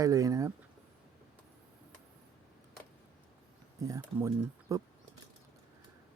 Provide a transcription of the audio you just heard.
เลยนะครับ เนี่ยหมุนปุ๊บ